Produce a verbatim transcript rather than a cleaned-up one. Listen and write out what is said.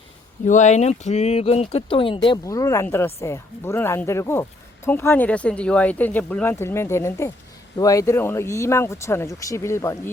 요 아이는 붉은 끝동인데 물은 안 들었어요. 물은 안 들고 통판이라서 이제 요 아이들 이제 물만 들면 되는데, 요 아이들은 오늘 이만 구천 원, 육십일 번.